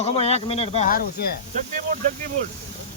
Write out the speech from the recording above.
એક મિનિટ ભાઈ, સારું છે. શક્તિપુર, શક્તિપુર.